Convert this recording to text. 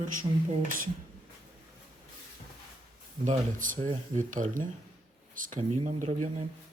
Першому поверсі. Далі це вітальня з каміном дерев'яним.